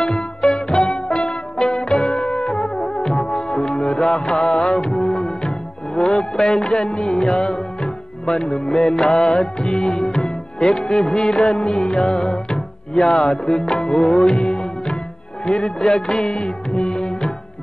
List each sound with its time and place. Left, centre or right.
0.0 s music: centre
15.4 s music of bollywood: left